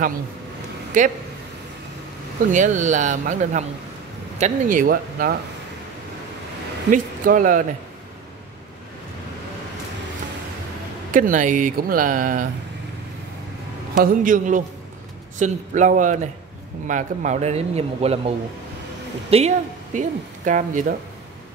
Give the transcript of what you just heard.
Hồng kép, có nghĩa là mảng đình hồng cánh nó nhiều á đó. Mix color này, cái này cũng là hoa hướng dương luôn, sunflower này, mà cái màu đây giống như một gọi là màu tía tía cam gì đó.